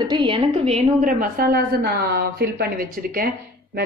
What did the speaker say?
எனக்கு வேணுங்கிற மசாலாஸை நான் ஃபில் பண்ணி வச்சுருக்கேன்.